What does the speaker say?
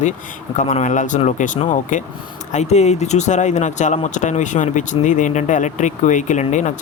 ఇంకా మనం వెళ్ళాల్సిన లొకేషను. ఓకే, అయితే ఇది చూసారా, ఇది నాకు చాలా ముచ్చటైన విషయం అనిపించింది. ఇది ఏంటంటే ఎలక్ట్రిక్ వెహికల్ అండి. నాకు.